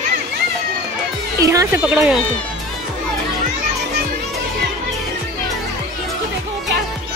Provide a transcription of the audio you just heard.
यहाँ से पकड़ो, यहाँ से।